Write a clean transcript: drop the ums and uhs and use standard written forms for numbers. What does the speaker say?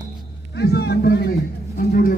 தம்பரங்களை அன்போடு.